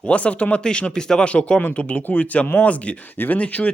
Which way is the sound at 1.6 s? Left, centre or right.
Left.